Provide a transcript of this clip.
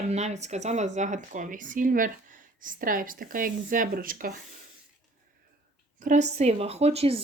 Я б навіть сказала, загадковий. Silver Stripes, така як зеброчка. Красива, хоч і